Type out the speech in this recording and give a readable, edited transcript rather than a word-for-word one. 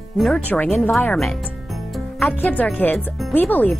Nurturing environment. At Kids Are Kids, we believe